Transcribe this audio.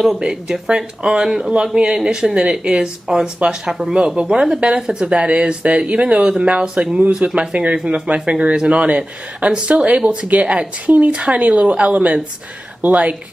Little bit different on LogMeIn Ignition than it is on Splashtop Remote. But one of the benefits of that is that even though the mouse like moves with my finger, even if my finger isn't on it, I'm still able to get at teeny tiny little elements like